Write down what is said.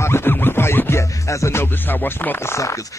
Hotter than the fire get, as I notice how I smother suckers.